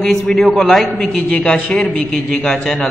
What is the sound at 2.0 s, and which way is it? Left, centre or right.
Mantra, centre.